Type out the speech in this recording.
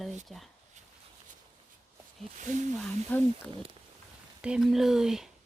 เลยจ้ะ เห็ดผึ้งหวานเพิ่งเกิด เต็มเลย